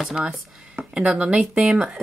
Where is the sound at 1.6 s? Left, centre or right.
Centre.